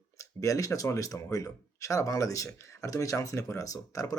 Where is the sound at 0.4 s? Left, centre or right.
Left.